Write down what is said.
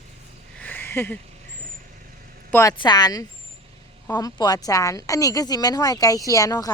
ปลอดสาร หอมปลอดสาร อันนี้คือสิแม่นฮอยไก่เขี่ยเนาะค่ะ